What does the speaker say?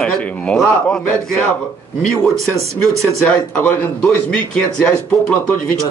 Lá o médico ganhava R$ 1.800, agora ganha R$ 2.500 por plantão de 24